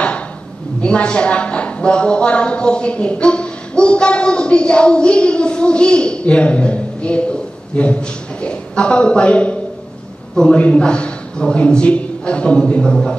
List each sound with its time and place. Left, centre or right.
0.7 s a woman's voice: centre